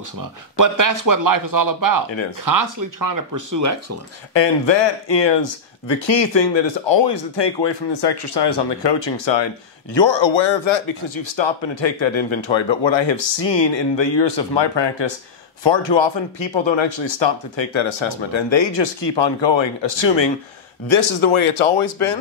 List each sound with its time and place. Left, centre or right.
0.6 s speech: right
4.3 s speech: left